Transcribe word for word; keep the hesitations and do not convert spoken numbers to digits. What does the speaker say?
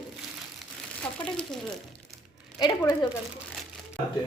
সবকটা খুব সুন্দর। এটা পড়েছে ওখানে।